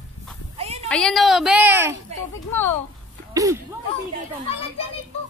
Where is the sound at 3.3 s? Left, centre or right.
Centre.